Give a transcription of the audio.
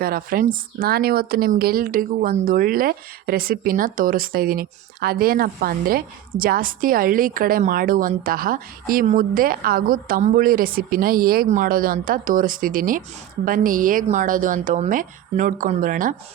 ನಮಸ್ಕಾರ ಫ್ರೆಂಡ್ಸ್, ನಾನಿವತ್ತು ನಿಮಗೆಲ್ರಿಗೂ ಒಂದೊಳ್ಳೆ ರೆಸಿಪಿನ ತೋರಿಸ್ತಾ ಇದ್ದೀನಿ. ಅದೇನಪ್ಪ ಅಂದರೆ, ಜಾಸ್ತಿ ಹಳ್ಳಿ ಕಡೆ ಮಾಡುವಂತಹ ಈ ಮುದ್ದೆ ಹಾಗೂ ತಂಬುಳಿ ರೆಸಿಪಿನ ಹೇಗೆ ಮಾಡೋದು ಅಂತ ತೋರಿಸ್ತಿದ್ದೀನಿ. ಬನ್ನಿ, ಹೇಗೆ ಮಾಡೋದು ಅಂತ ಒಮ್ಮೆ ನೋಡ್ಕೊಂಡು ಬರೋಣ.